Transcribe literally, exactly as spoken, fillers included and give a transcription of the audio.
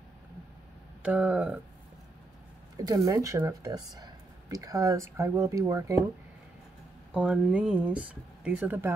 the dimension of this because I will be working on these. These are the back.